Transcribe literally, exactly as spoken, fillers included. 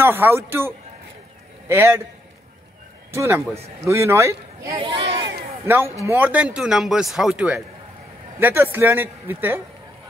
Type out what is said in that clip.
Know how to add two numbers? Do you know it? Yes. Now more than two numbers, how to add? Let us learn it with a.